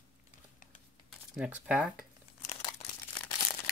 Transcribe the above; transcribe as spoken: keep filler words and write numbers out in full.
Next pack.